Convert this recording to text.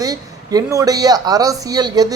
என்னுடைய அரசியல்.